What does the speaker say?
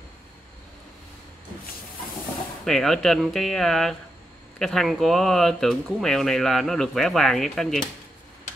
Này ở trên cái thân của tượng cú mèo này là nó được vẽ vàng nha các anh chị.